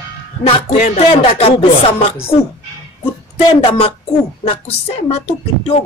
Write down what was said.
Na kutenda kabisa makuu, kutenda makuu na kusema tu kidogo.